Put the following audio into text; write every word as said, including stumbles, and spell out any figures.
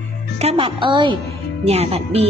Các bạn ơi, nhà bạn Bi.